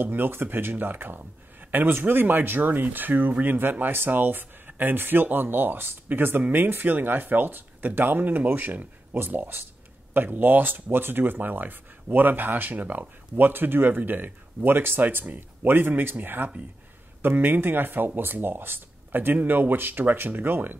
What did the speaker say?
milkthepigeon.com. And it was really my journey to reinvent myself and feel unlost, because the main feeling I felt, the dominant emotion, was lost. Like lost what to do with my life, what I'm passionate about, what to do every day, what excites me, what even makes me happy. The main thing I felt was lost. I didn't know which direction to go in.